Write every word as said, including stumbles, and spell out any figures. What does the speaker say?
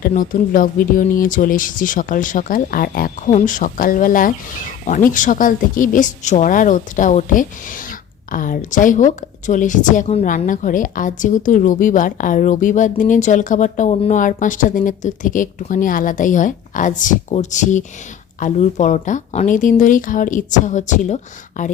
একটা নতুন blog video নিয়ে চলে এসেছি সকাল সকাল। আর এখন সকালবেলায় অনেক সকাল থেকেই বেশ চড়া রোদটা ওঠে। আর যাই হোক, চলে এসেছি এখন রান্নাঘরে। আজ যেহেতু রবিবার, আর রবিবার দিনের জলখাবারটা অন্য আর পাঁচটা দিনের থেকে একটুখানি আলাদাই হয়। আজ করছি আলুর পরোটা। অনেক দিন ধরেই খাওয়ার ইচ্ছা হচ্ছিল। আর।